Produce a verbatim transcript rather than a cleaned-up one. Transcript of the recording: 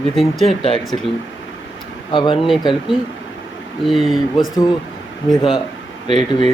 విధించే ట్యాక్సులు అవన్నీ కలిపి ఈ వస్తువు మీద రేటు.